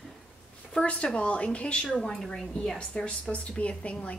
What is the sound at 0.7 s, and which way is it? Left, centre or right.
A woman's voice, centre.